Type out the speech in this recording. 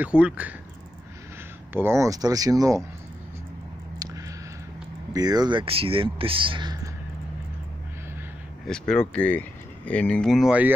Hulk. Pues vamos a estar haciendo videos de accidentes. Espero que en ninguno haya.